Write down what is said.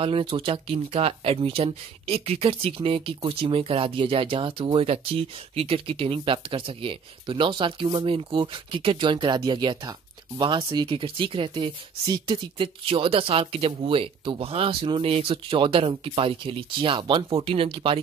वालों ने सोचा कि इनका एडमिशन एक क्रिकेट सीखने की कोचिंग में करा दिया जाए, जहां से वो एक अच्छी क्रिकेट की ट्रेनिंग प्राप्त कर सके। तो 9 साल की उम्र में इनको क्रिकेट ज्वाइन करा दिया गया था। वहां से ये क्रिकेट सीख रहे थे। सीखते सीखते 14 साल के जब हुए तो वहां से उन्होंने 114 रन की पारी खेली। जी हाँ, 114 रन की पारी।